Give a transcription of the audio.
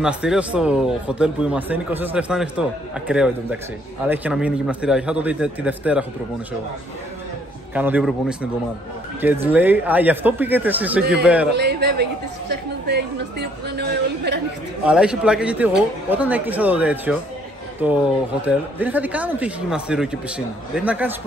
Γυμναστήριο στο hotel που είμαστε είναι 24/7 ανοιχτό. Ακραίο εντωμεταξύ. Αλλά έχει και ένα μίνι γυμναστήριο. Θα το δείτε, τη Δευτέρα έχω προπόνηση εγώ. Κάνω δύο προπονήσεις την εβδομάδα. Και έτσι λέει, α, γι' αυτό πήγατε εσείς εκεί πέρα. Μου λέει βέβαια, γιατί εσείς ψάχνετε γυμναστήριο που να είναι όλη μέρα ανοιχτό. Αλλά έχει πλάκα γιατί εγώ όταν έκλεισα το τέτοιο, το hotel, δεν είχα δει καν ότι έχει γυμναστήριο και πισίνα. Δεν ήταν καν.